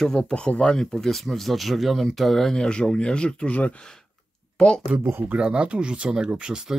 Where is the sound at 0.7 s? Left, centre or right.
Centre.